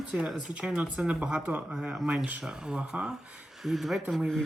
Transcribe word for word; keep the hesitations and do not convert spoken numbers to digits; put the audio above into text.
Звичайно, це набагато е, менша вага. І давайте ми її.